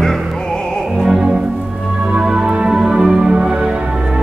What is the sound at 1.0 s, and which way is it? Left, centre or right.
Music, centre.